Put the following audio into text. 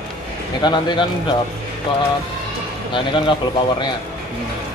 Ini kan nanti kan dapat, nah ini kan kabel powernya.